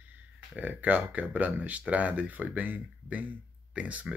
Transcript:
Carro quebrando na estrada e foi bem, bem tenso mesmo.